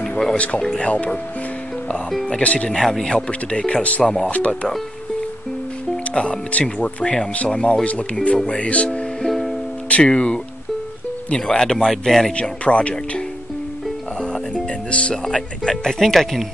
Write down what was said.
He always called it a helper. I guess he didn't have any helpers today, cut his thumb off, but it seemed to work for him. So I'm always looking for ways to, you know, add to my advantage on a project. And this, I think I can.